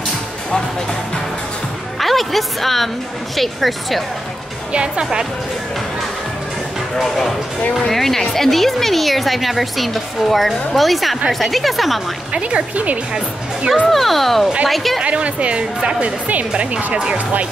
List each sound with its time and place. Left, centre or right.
2.0 s music: centre
3.3 s a woman's voice: centre
4.7 s speech: right
7.0 s a woman's voice: centre
12.3 s speech: right
12.7 s speech: right
13.8 s a woman's voice: centre
15.0 s speech: right
16.3 s speech: right
16.7 s speech: right